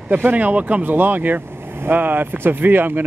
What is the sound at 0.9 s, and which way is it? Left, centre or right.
Speech, right.